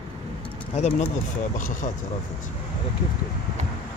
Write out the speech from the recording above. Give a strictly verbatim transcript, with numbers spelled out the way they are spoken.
هذا منظف بخاخات يا رافت، على كيف كيف.